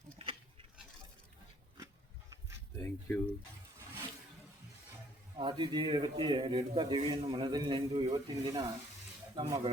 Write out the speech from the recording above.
Thank you. ಆದಿದೇವತೆ Renuka ದೇವಿಯನ್ನು ಮನದಲ್ಲಿ ನೆನೆದು ಇವತ್ತಿನ ದಿನ ನಮ್ಮ.